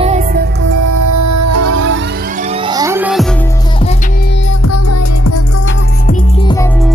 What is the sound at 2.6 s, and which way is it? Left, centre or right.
Music, centre.